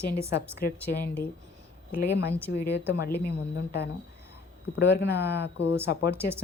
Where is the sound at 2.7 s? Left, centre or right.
Centre.